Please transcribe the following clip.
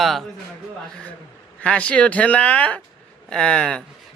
হাসি ওঠে না। হ্যাঁ।